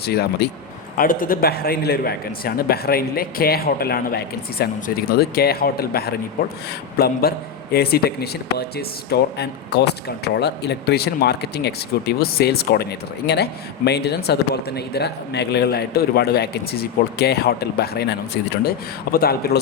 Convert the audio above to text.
ചെയ്താൽ മതി. അടുത്തത് ബഹ്റൈനിലെ ഒരു വാക്കൻസിയാണ്. ബഹ്റൈനിലെ കെ ഹോട്ടലാണ് വാക്കൻസീസ് അനൗൺസ് ചെയ്തിരിക്കുന്നത്. കെ ഹോട്ടൽ ബഹ്റൈൻ ഇപ്പോൾ plumber, AC technician, purchase store and cost controller, electrician, marketing executive, sales coordinator, ഇങ്ങനെ മെയിന്റനൻസ് അതുപോലെ തന്നെ ഇതര മേഖലകളിലായിട്ട് ഒരുപാട് വാക്കൻസീസ് ഇപ്പോൾ K hotel Bahrain announce ചെയ്തിട്ടുണ്ട്. അപ്പോൾ താല്പര്യമുള്ള